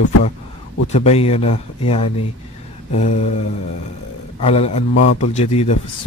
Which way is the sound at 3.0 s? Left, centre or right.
Centre.